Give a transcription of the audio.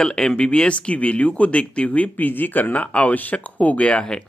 MBBS की value को देखते हुए पीजी करना आवश्यक हो गया है।